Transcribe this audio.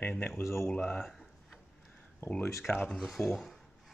And that was all loose carbon before.